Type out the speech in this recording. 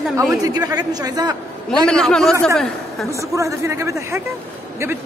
أو انت تجيبي حاجات مش عايزاها. المهم ان إحنا نوظف. بصوا كل واحدة فينا جابت الحاجة، جابت.